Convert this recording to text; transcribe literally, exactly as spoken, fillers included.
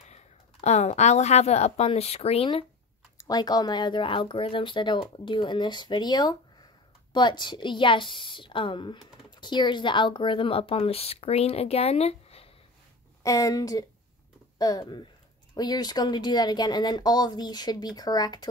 Um, I will have it up on the screen, like all my other algorithms that I'll do in this video. But yes, um, here's the algorithm up on the screen again. And um, well, you're just going to do that again, and then all of these should be correct.